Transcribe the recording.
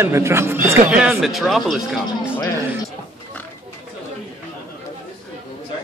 Metropolis Comics. And Metropolis Comics. Oh, yeah.